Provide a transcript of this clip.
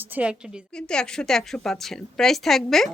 একটা ডিজাইন কিন্তু 100-তে 100 পাচ্ছেন। প্রাইস থাকবে।